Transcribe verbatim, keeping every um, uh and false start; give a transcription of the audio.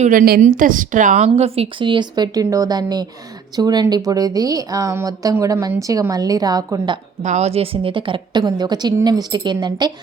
చూడండి ఎంత స్ట్రాంగ్గా ఫిక్స్ చేసి పెట్టిండో దాన్ని. చూడండి ఇప్పుడు ఇది మొత్తం కూడా మంచిగా మళ్ళీ రాకుండా బాగా చేసింది అయితే కరెక్ట్గా ఉంది. ఒక చిన్న మిస్టేక్ ఏంటంటే.